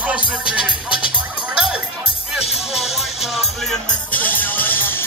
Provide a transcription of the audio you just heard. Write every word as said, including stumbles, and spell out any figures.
Hey! eighty-four White Hart Lane, them come here.